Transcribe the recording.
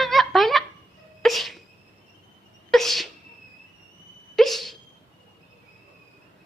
แล้วไปแล้ว อึช อึช อึช